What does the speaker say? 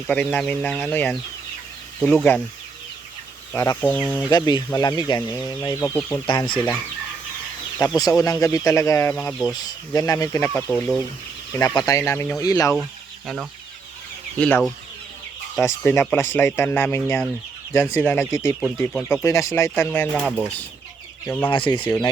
Pa rin namin ng ano yan, tulugan. Para kung gabi malamigan, eh, may mapupuntahan sila. Tapos sa unang gabi talaga mga boss, diyan namin pinapatulog. Pinapatay namin yung ilaw, ano, ilaw. Tapos pinaplaslightan namin yan. Diyan sila nagtitipon-tipon. Pag pinaslightan mo yan mga boss, yung mga sisiw, na